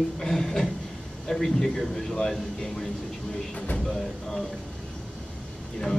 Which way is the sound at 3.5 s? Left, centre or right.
Left.